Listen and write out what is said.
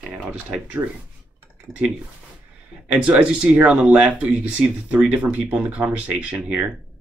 And I'll just type Drew. Continue. And so as you see here on the left, you can see the three different people in the conversation here.